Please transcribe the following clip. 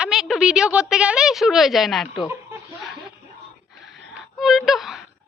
আমি একটু ভিডিও করতে গেলেই শুরু হয়ে যায় নাটক উল্টো।